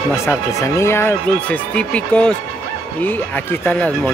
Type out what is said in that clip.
Más artesanías, dulces típicos y aquí están las